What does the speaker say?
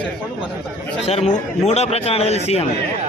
ಸೇರ್ಕೊಂಡು ಮನವಿ ಪತ್ರ. ಸರ್, ಮೂಡ ಪ್ರಕರಣದಲ್ಲಿ ಸಿಎಂ.